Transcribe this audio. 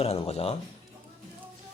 하는 거죠.